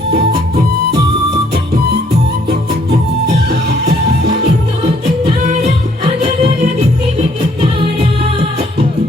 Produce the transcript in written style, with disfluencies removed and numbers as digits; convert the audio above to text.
തിന്തോ തിന്താര, തകതക തിത്തിമി തിന്താര.